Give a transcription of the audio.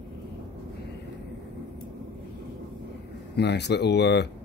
Nice little